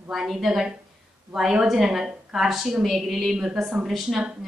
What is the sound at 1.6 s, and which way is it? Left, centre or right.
A woman's voice, centre.